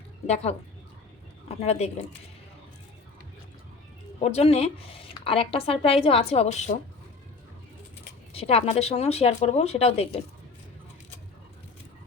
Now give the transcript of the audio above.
দেখাবো, আপনারা দেখবেন। ওর জন্যে আর একটা সারপ্রাইজও আছে অবশ্য, সেটা আপনাদের সঙ্গেও শেয়ার করব, সেটাও দেখবেন।